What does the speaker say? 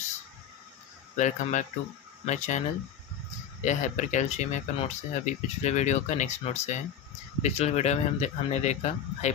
Welcome back to my channel. यह hypercalcaemia का notes है, अभी पिछले वीडियो का नेक्स्ट नोट्स है। पिछले वीडियो में हमने देखा।